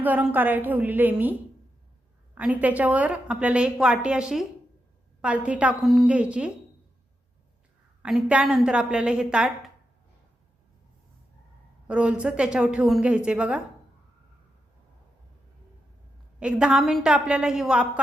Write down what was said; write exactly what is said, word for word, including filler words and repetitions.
गरम करायला ठेवलेलं आहे मी आणि त्याच्यावर आपल्याला एक वाटी अशी पालथी टाकून घ्यायची आणि त्यानंतर आपल्याला हे ताट रोलचं त्याच्यावर ठेवून घ्यायचे. बघा, एक दहा मिनटं आपल्याला ही वाफ.